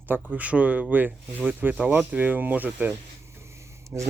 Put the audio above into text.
Так, якщо ви з Литви та Латвії, ви можете.